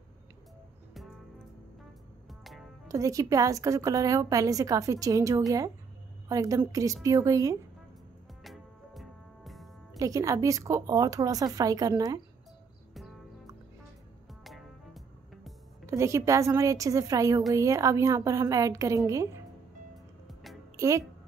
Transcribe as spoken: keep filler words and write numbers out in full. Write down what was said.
तो देखिए प्याज का जो कलर है वो पहले से काफ़ी चेंज हो गया है और एकदम क्रिस्पी हो गई है, लेकिन अभी इसको और थोड़ा सा फ्राई करना है। तो देखिए प्याज हमारी अच्छे से फ्राई हो गई है। अब यहाँ पर हम ऐड करेंगे एक।